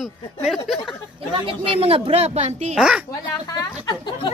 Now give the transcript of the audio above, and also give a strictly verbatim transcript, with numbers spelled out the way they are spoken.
Meron. Eh, bakit may mga bra, panty? Ha? Wala ka?